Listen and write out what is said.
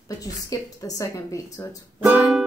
But you skipped the second beat. So it's 1,